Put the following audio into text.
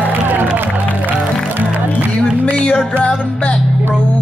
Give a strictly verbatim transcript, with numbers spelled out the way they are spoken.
You and me are driving back roads.